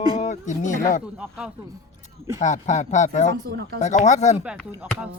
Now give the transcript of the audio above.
กินนี่แล้ว 0 ออก 90 พลาด พลาด พลาด ไปเอา 20 ออก ไปเอาฮัดซั่น 80 ออก 90